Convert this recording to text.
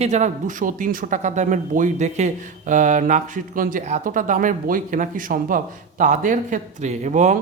যারা 200-300 টাকা দামের বই দেখে নাক সিটকন যে এতটা দামের বই কেনা কি সম্ভব, তাদের ক্ষেত্রে এবং।